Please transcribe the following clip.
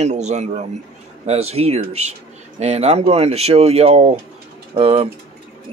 Handles under them as heaters. And I'm going to show y'all.